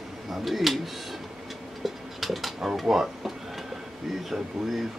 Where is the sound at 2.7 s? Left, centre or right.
Centre.